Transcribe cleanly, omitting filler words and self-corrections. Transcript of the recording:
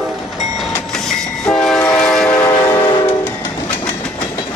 (no speech)